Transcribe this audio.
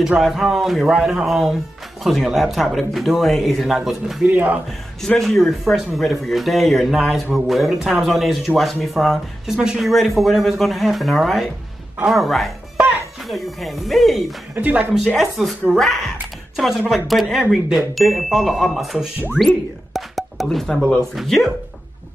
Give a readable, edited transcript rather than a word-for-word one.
Drive home, your ride home, closing your laptop, whatever you're doing, easy to not go to this video. Just make sure you're refreshed and ready for your day, your night, whatever the time zone is that you're watching me from. Just make sure you're ready for whatever is going to happen, all right? All right. But you know you can't leave until you like, comment, share, and subscribe to my channel, like button and ring that bell and follow all my social media. The link's down below for you.